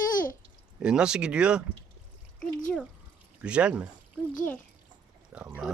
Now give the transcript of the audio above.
İyi. Nasıl gidiyor? Gidiyor. Güzel mi? Güzel. Tamam.